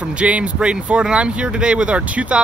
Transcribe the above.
From James Breadon Ford, and I'm here today with our